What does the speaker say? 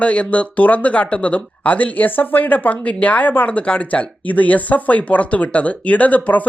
എന്ന് തുറന്നു കാട്ടുന്നതും അതിൽ SFIയുടെ പങ്ക് ന്യായമാണെന്ന് കാണിച്ചാൽ ഇത് SFI പുറത്തുവിട്ടത് ഇടത്.